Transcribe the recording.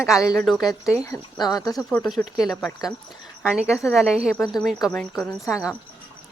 आलेलं डोक्यात ते तसं फोटोशूट केलं पटकन. आणि कसं झालं आहे हे पण तुम्ही कमेंट करून सांगा.